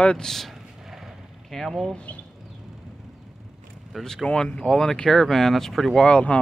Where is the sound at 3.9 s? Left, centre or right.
Centre.